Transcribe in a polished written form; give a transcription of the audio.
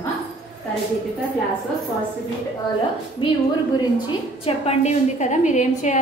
Deepika class work first bit లో మీ ఊరు గురించి చెప్పండి ఉంది కదా, మీరు ఏం చేయాలి?